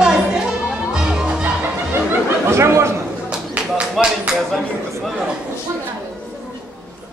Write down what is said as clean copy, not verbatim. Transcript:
Уже можно? У нас маленькая заминка с номером.